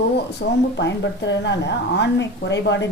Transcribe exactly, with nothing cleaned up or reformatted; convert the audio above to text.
சோம்பு பயன்படுத்துறதுனால ஆண்மை குறைபாடு.